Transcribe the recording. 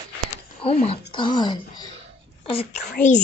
Oh my god. That's crazy.